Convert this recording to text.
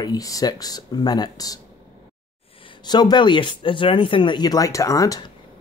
36 minutes. So, Billy, is there anything that you'd like to add?